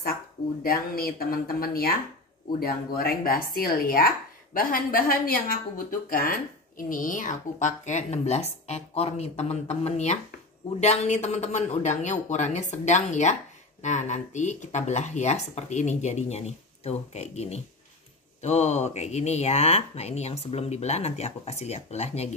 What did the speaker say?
Masak udang nih teman-teman ya. Udang goreng basil ya. Bahan-bahan yang aku butuhkan, ini aku pakai 16 ekor nih teman-teman ya. Udang nih teman-teman, udangnya ukurannya sedang ya. Nah, nanti kita belah ya seperti ini jadinya nih. Tuh kayak gini. Tuh kayak gini ya. Nah, ini yang sebelum dibelah nanti aku kasih lihat belahnya.